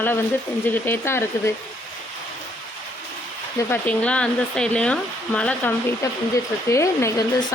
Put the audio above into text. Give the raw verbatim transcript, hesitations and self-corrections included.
மழை வந்து பெஞ்சிக்கிட்டே தான் இருக்குது. இது பார்த்தீங்களா, அந்த சைட்லேயும் மழை கம்ப்ளீட்டாக பெஞ்சிட்ருக்கு. இன்றைக்கி வந்து.